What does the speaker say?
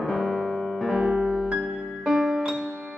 (no speech)